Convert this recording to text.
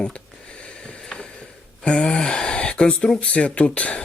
От. Конструкція тут.